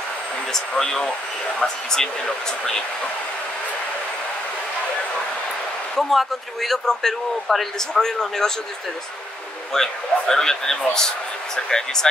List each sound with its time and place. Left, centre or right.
0.5 s speech: centre
5.9 s a man's voice: centre
9.8 s speech: centre